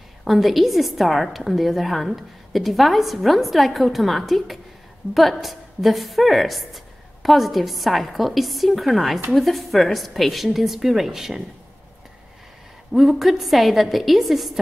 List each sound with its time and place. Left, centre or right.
0.2 s a woman's voice: centre
12.9 s a woman's voice: centre